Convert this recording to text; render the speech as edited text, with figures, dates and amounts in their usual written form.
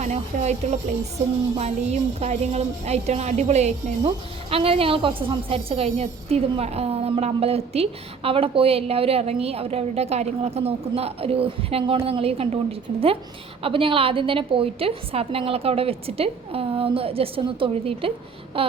മനോഹരമായിട്ടുള്ള പ്ലേസും മലയും കാര്യങ്ങളും ആയിട്ടാണ് അടിപൊളിയായിട്ടുണ്ടായിരുന്നു. അങ്ങനെ ഞങ്ങൾ കുറച്ച് സംസാരിച്ച് കഴിഞ്ഞ് എത്തിയതും നമ്മുടെ അമ്പലം എത്തി. അവിടെ പോയി എല്ലാവരും ഇറങ്ങി അവരവരുടെ കാര്യങ്ങളൊക്കെ നോക്കുന്ന ഒരു രംഗമാണ് നിങ്ങൾ ഈ കണ്ടുകൊണ്ടിരിക്കുന്നത്. അപ്പോൾ ഞങ്ങൾ ആദ്യം തന്നെ പോയിട്ട് സാധനങ്ങളൊക്കെ അവിടെ വെച്ചിട്ട് ഒന്ന് ജസ്റ്റ് ഒന്ന് തൊഴുതിയിട്ട്.